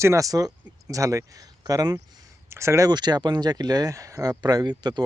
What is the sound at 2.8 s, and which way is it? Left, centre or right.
Speech, right.